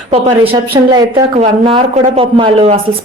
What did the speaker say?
పాపం రిసెప్షన్లో అయితే ఒక 1 అవర్ కూడా పాపం వాళ్ళు అసలు.